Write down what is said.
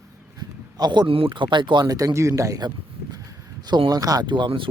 เอาคนมุดเข้าไปก่อนแล้วจั่งยืนได้ครับ ทรงหลังคาจั่วมันสู